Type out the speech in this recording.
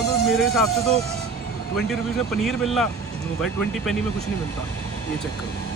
तो मेरे हिसाब से तो 20 रुपीज़ में पनीर मिलना, नो भाई 20 पेनी में कुछ नहीं मिलता। ये चेक करो।